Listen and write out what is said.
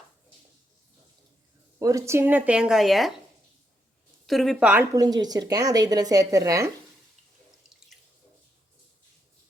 ஒரு சின்ன தேங்காயை துருவி பால் புழிஞ்சு வச்சுருக்கேன், அதை இதில் சேர்த்துட்றேன்.